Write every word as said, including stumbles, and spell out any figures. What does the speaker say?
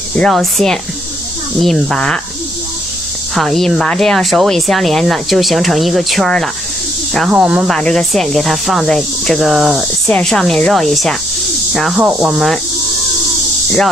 绕线引拔，好，引拔，这样首尾相连了，就形成一个圈儿了。然后我们把这个线给它放在这个线上面绕一下，然后我们绕。